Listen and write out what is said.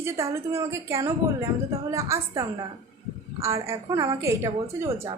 যে তাহলে তুমি আমাকে কেন বললে, আমি তো তাহলে আসতাম না। আর এখন আমাকে এইটা বলছে যে ও যাবে।